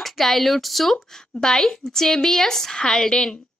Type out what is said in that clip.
Dilute Soup by JBS Haldane.